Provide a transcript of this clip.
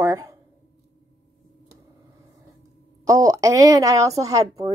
Oh, and I also had